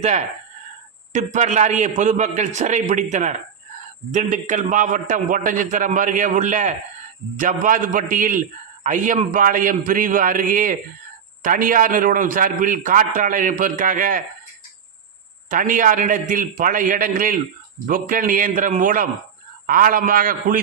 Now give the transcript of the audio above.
Tipper லாரியை பொதுமக்கள் சிறை பிடித்தனர். திண்டுக்கல் மாவட்டம் ஒட்டன்சத்திரம் அருகே உள்ள ஜவ்வாதுபட்டியில் ஐயம்பாளையம் பிரிவு அருகே தனியார் நிறுவனம் சார்பில் காற்றாலை அமைப்பதற்காக தனியார் நிலத்தில் பல இடங்களில் பொக்லைன் இயந்திரம் மூலம் ஆழமாக குழி